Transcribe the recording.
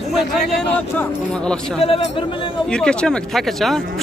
Aloqcha. Erkakchami, takacha?